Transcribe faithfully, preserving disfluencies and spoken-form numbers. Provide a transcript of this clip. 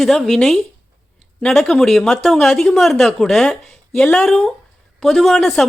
தான் வினை நடக்க முடியும். மற்றவங்க அதிகமாக இருந்தால் கூட எல்லாரும் பொதுவான சம்.